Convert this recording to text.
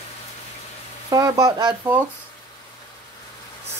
Sorry about that, folks.